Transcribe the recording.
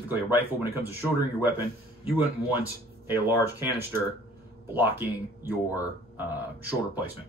A rifle, when it comes to shouldering your weapon, you wouldn't want a large canister blocking your shoulder placement.